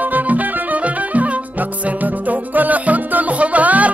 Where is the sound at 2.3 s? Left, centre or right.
Right.